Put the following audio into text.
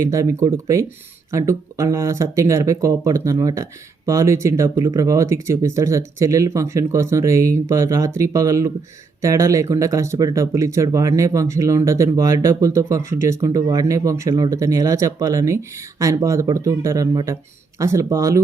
మీ కొడుకుపై అంటూ అలా సత్యం గారిపై కోపపడుతుంది అనమాట. బాలు ఇచ్చిన డబ్బులు ప్రభావతికి చూపిస్తాడు. సత్య చెల్లెలు ఫంక్షన్ కోసం రాత్రి పగళ్ళు తేడా లేకుండా కష్టపడి డబ్బులు ఇచ్చాడు. వాడినే ఫంక్షన్లో ఉండదని, వాడి డబ్బులతో ఫంక్షన్ చేసుకుంటూ వాడినే ఫంక్షన్లో ఉండదని ఎలా చెప్పాలని ఆయన బాధపడుతూ ఉంటారనమాట. అసలు బాలు.